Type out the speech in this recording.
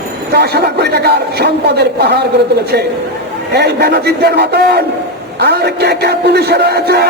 10,000 কোটি টাকার সম্পদের পাহাড় গড়ে তুলেছে। এই বেনজিরদের মতন আর কে কে পুলিশে রয়েছে?